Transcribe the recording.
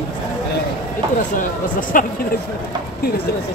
Itu rasa sapi lagi. Rasa.